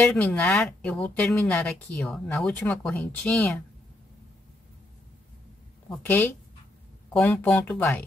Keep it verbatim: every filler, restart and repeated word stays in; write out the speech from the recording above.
Terminar, eu vou terminar aqui, ó, na última correntinha, ok? Com um ponto baixo.